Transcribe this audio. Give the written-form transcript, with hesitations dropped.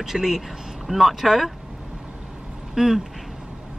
Chili nacho.